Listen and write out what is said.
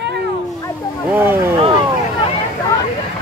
Whoa.